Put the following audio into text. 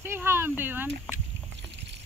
See how I'm doing.